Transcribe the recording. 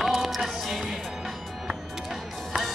かし。